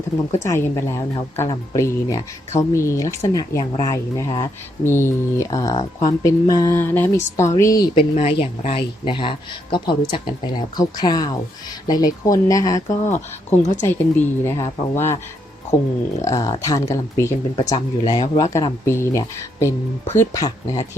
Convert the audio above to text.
ทำความเข้าใจกันไปแล้วนะคะกะหล่ำปลีเนี่ยเขามีลักษณะอย่างไรนะคะมี ความเป็นมานะมี story เป็นมาอย่างไรนะคะก็พอรู้จักกันไปแล้วคร่าวๆ หลายๆคนนะคะก็คงเข้าใจกันดีนะคะเพราะว่าคง ทานกะหล่ำปลีกันเป็นประจำอยู่แล้ว เพราะว่ากะหล่ำปลีเนี่ยเป็นพืชผักนะคะ